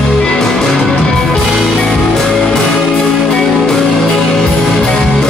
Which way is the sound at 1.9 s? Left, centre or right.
Centre.